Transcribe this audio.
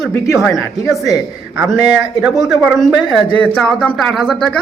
বিক্রি হয় না, ঠিক আছে? আপনি এটা বলতে পারেন যে চাওয়া দামটা 8,000 টাকা।